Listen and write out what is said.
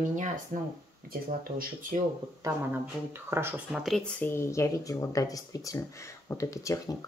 Меня, ну, где золотое шитье, вот там она будет хорошо смотреться. И я видела, да, действительно, вот эта техника.